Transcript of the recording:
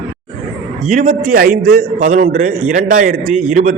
25/11/2020.